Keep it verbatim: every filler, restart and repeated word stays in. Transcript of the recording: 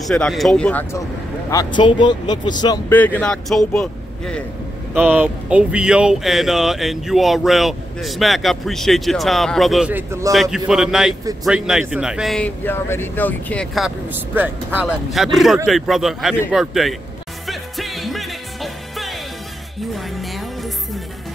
Said October? Yeah, yeah, October. Yeah. October. Look for something big yeah. in October. Yeah. Uh, O V O and yeah. uh, and U R L. Yeah. Smack, I appreciate your time, Yo, I brother. Appreciate the love, you Thank you for the night. Great night tonight. Fame, you already know you can't copy respect. Holla at me. Happy birthday, brother. Happy yeah. birthday. fifteen minutes of fame. You are now listening.